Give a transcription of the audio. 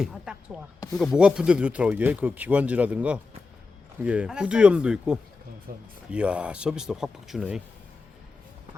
아, 딱 좋아. 그러니까 목 아픈 데도 좋더라고 이게 그 기관지라든가 이게 후두염도 있고. 감사합니다. 이야, 서비스도 확확 주네.